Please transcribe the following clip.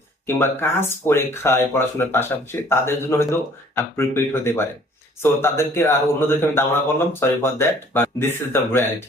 কিংবা কাজ করে খায় পড়াশোনার পাশাপাশি, তাদের জন্য হয়তো অ্যাপ্রোপ্রিয়েট হতে পারে। সো তাদেরকে আর অন্যদেরকে আমি দামড়া বললাম, sorry for that, but this is the reality.